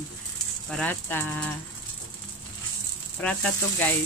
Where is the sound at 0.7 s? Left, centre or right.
Centre.